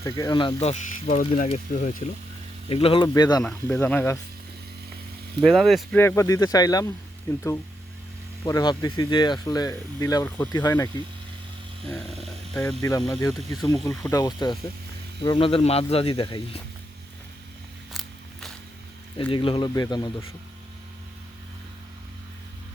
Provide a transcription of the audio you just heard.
থেকে না 10-12 দিন আগে স্প্রে হয়েছিল। এগুলো হলো বেদানা, বেদানা গাছ। বেদানা স্প্রে একবার দিতে চাইলাম, কিন্তু পরে ভাবতেছি যে আসলে দিলে আবার ক্ষতি হয় নাকি, তাই আর দিলাম না, যেহেতু কিছু মুকুল ফুটা অবস্থায় আছে। এবার আপনাদের মাদ্রাজি দেখাই। এই যেগুলো হলো বেদানা দর্শক।